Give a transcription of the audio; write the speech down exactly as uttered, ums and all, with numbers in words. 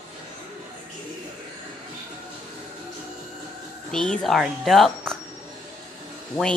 These are duck wings.